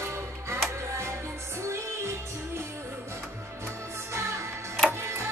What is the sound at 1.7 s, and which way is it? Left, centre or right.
Music, right.